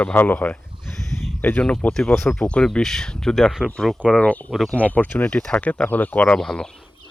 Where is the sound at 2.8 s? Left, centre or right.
Centre.